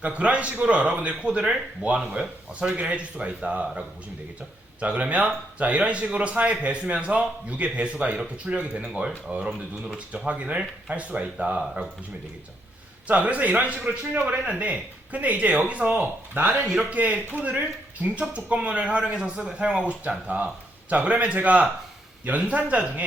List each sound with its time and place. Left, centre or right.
0.0 s speech: right
13.1 s speech: right